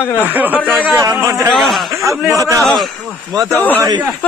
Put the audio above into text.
मर जाएगा, मर जाएगा। अब नहीं होगा। मत आओ भाई।